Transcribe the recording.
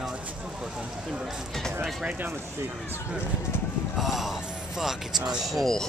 No, it's in Brooklyn. It's in Brooklyn. Like right down the street. Oh, fuck, it's cold.